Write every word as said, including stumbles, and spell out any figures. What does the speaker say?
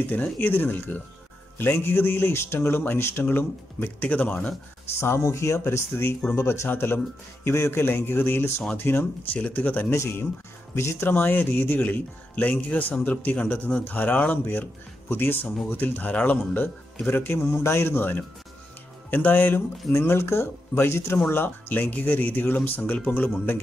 ത്തിന് എതിര് നിൽക്കുക. ലൈംഗികതയിലെ ഇഷ്ടങ്ങളും അനിഷ്ടങ്ങളും വ്യക്തിഗതമാണ്. സാമൂഹിക പരിസ്ഥിതി, കുടുംബ പശ്ചാത്തലം ഇവയൊക്കെ ലൈംഗികതയിൽ സ്വാധീനം ചെലുത്തുക തന്നെ ചെയ്യും. വിചിത്രമായ രീതികളിൽ ലൈംഗിക സംതൃപ്തി കണ്ടെത്തുന്ന ധാരാളം പേർ പുതിയ സമൂഹത്തിൽ ധാരാളമുണ്ട്. ഇവരൊക്കെ മുമ്പുണ്ടായിരുന്നതാനും. എന്തായാലും നിങ്ങൾക്ക് വൈചിത്രമുള്ള ലൈംഗിക രീതികളും സങ്കല്പങ്ങളും ഉണ്ടെങ്കിൽ.